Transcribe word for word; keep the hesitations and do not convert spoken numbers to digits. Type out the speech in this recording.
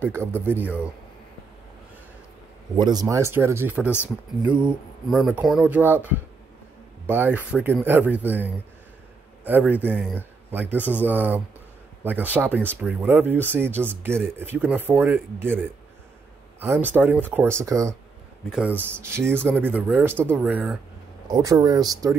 Of the video. What is my strategy for this new Mermicorno drop? Buy freaking everything. Everything. Like, this is a, like a shopping spree. Whatever you see, just get it. If you can afford it, get it. I'm starting with Corsica because she's going to be the rarest of the rare. Ultra rare is thirty.